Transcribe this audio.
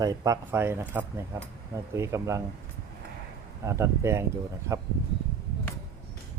ส่ปลั๊กไฟนะครับนี่ครับนายตุ้ยกำลัง ดัดแปลงอยู่นะครับ